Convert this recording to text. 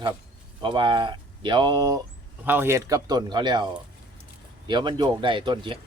ครับ เพราะว่าเดี๋ยวเฮาเฮ็ดกับต้นเขาแล้ว เดี๋ยวมันโยกได้ต้นสิ